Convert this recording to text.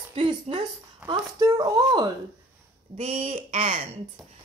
Business after all. The end.